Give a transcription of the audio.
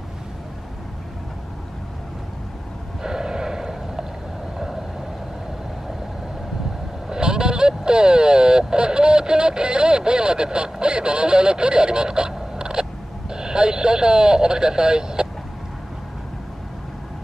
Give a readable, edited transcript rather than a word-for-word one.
3番ロット、コスモ沖の黄色いブイまでざっくりどのぐらいの距離ありますか。はい、少々お待ちください。